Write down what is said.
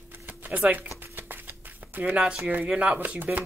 It's like you're not what you've been.